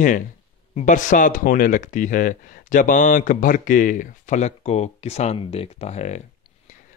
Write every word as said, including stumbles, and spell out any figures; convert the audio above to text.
हैं, बरसात होने लगती है, जब आंख भर के फलक को किसान देखता है।